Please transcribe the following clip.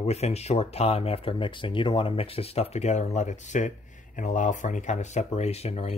Within short time after mixing. You don't want to mix this stuff together and let it sit and allow for any kind of separation or